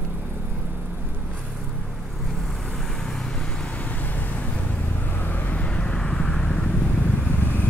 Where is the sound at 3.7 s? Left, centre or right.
Left.